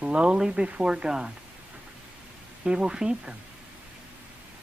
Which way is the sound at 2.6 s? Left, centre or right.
Centre.